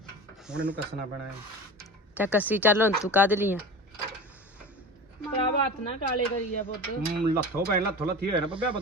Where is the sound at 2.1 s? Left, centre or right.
Centre.